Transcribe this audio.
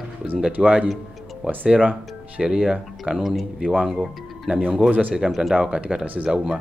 Uzingatiwaji wa sera, sheria, kanuni, viwango na miongozo ya serikali mtandao katika taasisi za umma.